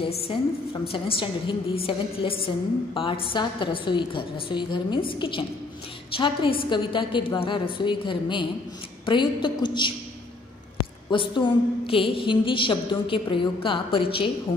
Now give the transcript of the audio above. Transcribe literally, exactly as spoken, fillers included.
Lesson from seventh standard Hindi, seventh lesson, पाठ सात, रसोई घर। रसोई घर मीन्स किचन। छात्र इस कविता के द्वारा रसोई घर में प्रयुक्त कुछ वस्तुओं के हिंदी शब्दों के प्रयोग का परिचय हो।